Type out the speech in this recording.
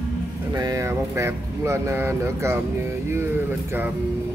Cái này bông đẹp cũng lên nửa còm với lên còm.